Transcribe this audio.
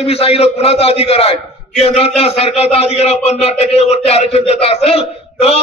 मी सांगितलं कुणाचा अधिकार आहे? केंद्रातल्या सरकारचा अधिकार आहे. 50% वरती आरक्षण देत असेल तर.